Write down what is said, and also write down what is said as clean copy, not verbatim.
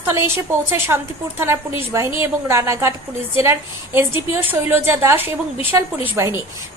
এসে পৌঁছায় শান্তিপুর থানার পুলিশ বাহিনী এবং রানাঘাট পুলিশ জেলার এসডিপিও শৈলজা দাস এবং বিশাল পুলিশ বাহিনী।